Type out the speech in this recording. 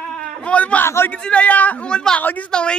Bukod pa ako, sila ya. Bukod pa ako, gusto.